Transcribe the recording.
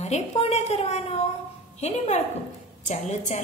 પૂર્ણ કરવાનો, હે ને બાળકો? ચાલો ચાલો.